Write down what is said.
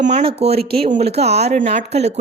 கோரிக்கை உங்களுக்கு 6 நாட்களுக்கு.